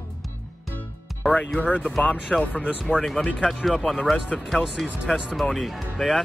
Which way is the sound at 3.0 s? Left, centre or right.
Centre.